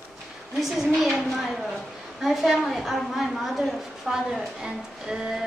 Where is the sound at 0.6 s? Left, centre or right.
Centre.